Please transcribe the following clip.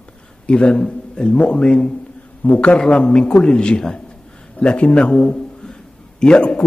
إذا المؤمن مكرم من كل الجهات، لكنه يأكل.